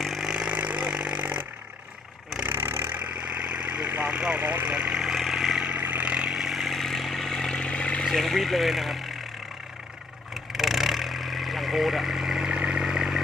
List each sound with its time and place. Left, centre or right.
0.0 s chainsaw: centre; by 1.5 s right
2.5 s vehicle: right
3.0 s vehicle: centre
5.6 s vehicle: right; by 9.0 s centre
10.3 s vehicle: centre